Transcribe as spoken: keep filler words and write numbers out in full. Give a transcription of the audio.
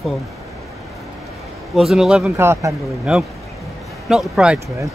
Fun was an eleven car Pendolino, not the Pride train.